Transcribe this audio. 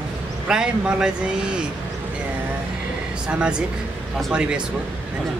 प्राय मलाई चाहिँ सामाजिक परिवेशको हैन।